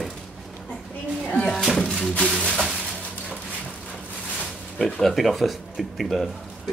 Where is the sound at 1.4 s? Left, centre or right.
Centre.